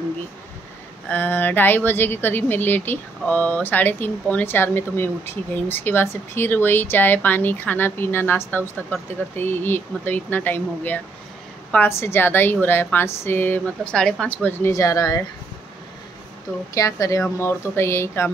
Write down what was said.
2:30 बजे के करीब मैं लेटी और 3:30 3:45 में तो मैं उठ ही गई। उसके बाद से फिर वही चाय पानी, खाना पीना, नाश्ता उस्ता करते करते ये मतलब इतना टाइम हो गया, 5 से ज़्यादा ही हो रहा है, 5 से मतलब 5:30 बजने जा रहा है। तो क्या करें, हम औरतों का यही काम।